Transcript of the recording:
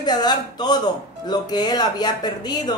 A dar todo lo que él había perdido.